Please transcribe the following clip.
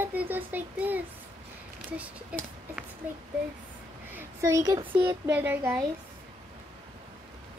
It was like this. It's like this. So you can see it better, guys.